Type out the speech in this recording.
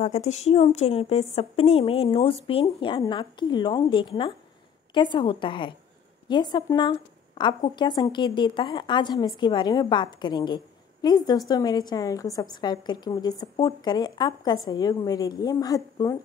स्वागत है श्री ओम चैनल पे। सपने में नोज़ पिन या नाक की लौंग देखना कैसा होता है, यह सपना आपको क्या संकेत देता है, आज हम इसके बारे में बात करेंगे। प्लीज़ दोस्तों मेरे चैनल को सब्सक्राइब करके मुझे सपोर्ट करें, आपका सहयोग मेरे लिए महत्वपूर्ण।